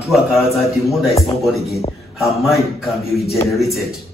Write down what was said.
Through her character, the one that is not born again, her mind can be regenerated.